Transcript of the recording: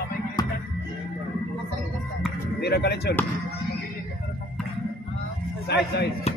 Tira Kalitson. Side, side.